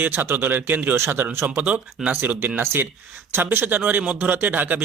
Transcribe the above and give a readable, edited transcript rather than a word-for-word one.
ছাত্রদলের কেন্দ্রীয় সাধারণ সম্পাদক নাসির উদ্দিন নাসির। 26শে জানুয়ারি মধ্যরাতে ঢাকা।